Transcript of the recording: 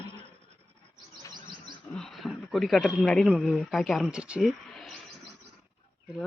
கொடி காட்டுறதுக்கு முன்னாடி நமக்கு காய்க்க ஆரம்பிச்சிருச்சு.